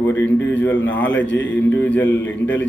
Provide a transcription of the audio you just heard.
ஒரு individual knowledge, individual intelligence.